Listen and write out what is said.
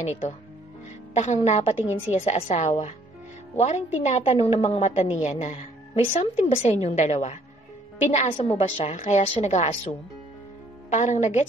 Nito. Takang napatingin siya sa asawa. Waring tinatanong ng mga mata niya na, may something ba sa inyong dalawa? Pinaasa mo ba siya kaya siya nag-a-assume? Parang nagets.